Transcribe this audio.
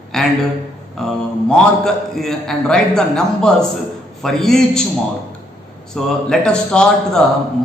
And mark and write the numbers for each mark. So let us start the.